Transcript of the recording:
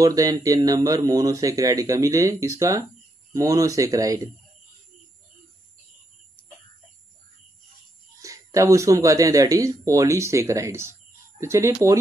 More than 10 number monosaccharide का मिले, किसका? मोनोसेकेराइड, तब उसको हम कहते हैं that is polysaccharides. तो चलिए।